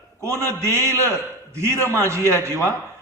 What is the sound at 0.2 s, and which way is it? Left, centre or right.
A man's voice, right.